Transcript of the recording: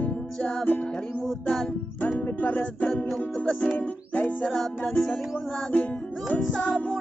Siya makalimutan, man may pares yung tuklasin, kay sarap ng sariwang hangin doon sa.